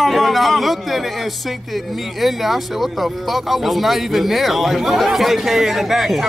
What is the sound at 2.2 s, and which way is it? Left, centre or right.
Speech, centre.